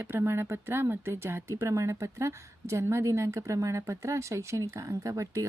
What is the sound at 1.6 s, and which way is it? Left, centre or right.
A woman's voice, right.